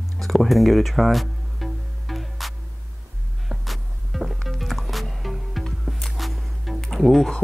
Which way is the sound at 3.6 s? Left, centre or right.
Centre.